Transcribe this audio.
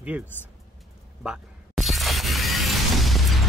Views. Bye.